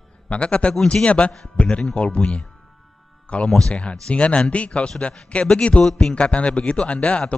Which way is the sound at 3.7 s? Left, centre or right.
Left.